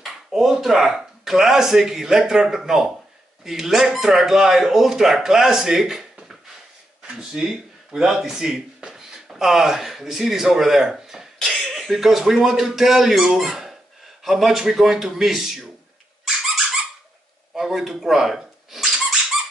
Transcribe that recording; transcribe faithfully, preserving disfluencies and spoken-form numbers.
Ultra Classic Electra, no, Electra Glide Ultra Classic. You see, without the seat. Uh, the seat is over there. Because we want to tell you how much we're going to miss you. I'm going to cry.